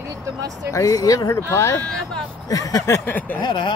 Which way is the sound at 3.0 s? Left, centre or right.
Left.